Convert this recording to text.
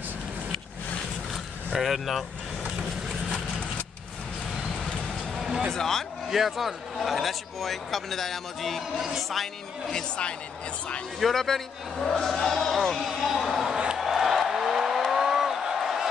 All right, heading out. Is it on? Yeah, it's on. All right, that's your boy coming to that MLG, signing and signing and signing. Yo, what up, Benny? Oh.